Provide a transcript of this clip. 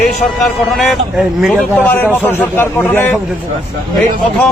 এই সরকার গঠনের চতুর্থবারের মতো সরকার গঠনের এই প্রথম।